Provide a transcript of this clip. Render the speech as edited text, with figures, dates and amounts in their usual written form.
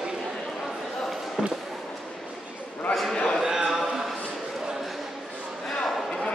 We're not here.